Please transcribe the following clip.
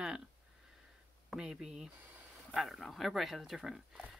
Maybe, I don't know. Everybody has a different